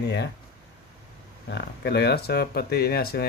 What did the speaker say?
ya. Nah, oke lur, seperti ini hasilnya.